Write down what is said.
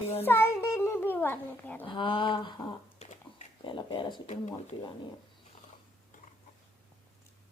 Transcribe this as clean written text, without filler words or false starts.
શરદીની પીવાની પહેલા. હા, પહેલાં પેરાસિટામોલ પીવાની.